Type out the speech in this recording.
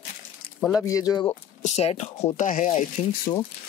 मतलब ये जो है वो सेट होता है I think so.